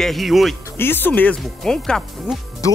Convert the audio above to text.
R8. Isso mesmo, com capô do